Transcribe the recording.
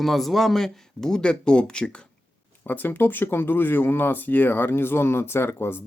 У нас з вами буде топчик. А цим топчиком, друзі, у нас є гарнізонна церква з